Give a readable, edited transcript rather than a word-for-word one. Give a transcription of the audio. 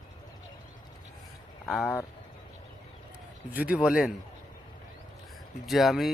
আর যদি বলেন যে আমি